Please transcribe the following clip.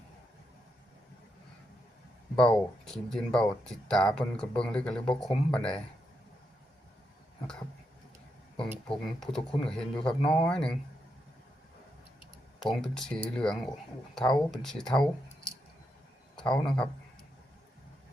เบ้าขีดดินเบ้าติดตาเพิ่นก็เบิ่งเลยก็เลยบ่คมปานใด นะครับ เบิ่งผงพุทธคุณก็เห็นอยู่ครับน้อยหนึ่ง ผงเป็นสีเหลืองเทาเป็นสีเทา เทานะครับ